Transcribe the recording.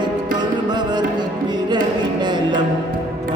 தொழுபவர்க்கு பிறவி நலம்.